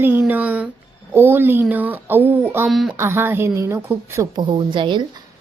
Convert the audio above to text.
लिहिणं, ओ लिहिणं, औ, अम, आहा हे लिहिणं खूप सोपं होऊन जाईल.